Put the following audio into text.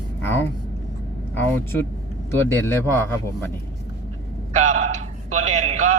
เอาชุดตัวเด่นเลยพ่อครับผมบัดนี้ กับตัวเด่นก็